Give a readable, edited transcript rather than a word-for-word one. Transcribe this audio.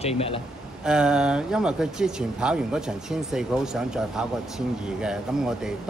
J Mac 咧？因為佢之前跑完嗰場1400，佢好想再跑個1200嘅，咁我哋。